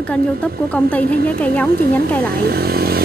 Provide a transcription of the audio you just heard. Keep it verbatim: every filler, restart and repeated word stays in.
Kênh YouTube của công ty Thế Giới Cây Giống chi nhánh Cai Lậy.